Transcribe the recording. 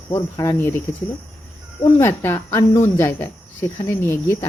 ঘর ভাড়া নিয়ে রেখেছিল অন্য একটা আননোন জায়গায়, সেখানে নিয়ে গিয়ে।